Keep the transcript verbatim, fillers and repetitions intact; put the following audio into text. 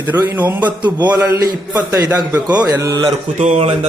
ಇದ್ರು. ಇನ್ನು ಒಂಬತ್ತು ಬಾಲ್ ಅಲ್ಲಿ ಇಪ್ಪತ್ತೈದು ಆಗ್ಬೇಕು. ಎಲ್ಲರೂ ಕುತೂಹಲದಿಂದ.